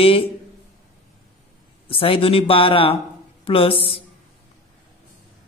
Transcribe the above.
साई दोन्ही 12 प्लस.